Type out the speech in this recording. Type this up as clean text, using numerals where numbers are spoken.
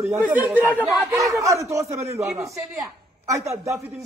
Yan tɛ mɔgɔ ta. Aw de tɔgɔ sɛbɛnnen don a kan. I bɛ seli yan. A ye taa da fitinin.